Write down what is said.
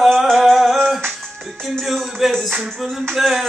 We can do it, baby, simple and plain.